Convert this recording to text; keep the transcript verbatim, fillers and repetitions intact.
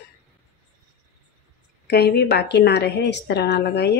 कहीं भी बाकी ना रहे इस तरह ना लगाइए।